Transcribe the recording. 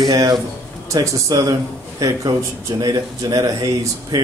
We have Texas Southern head coach Jeanetta Hayes-Perry.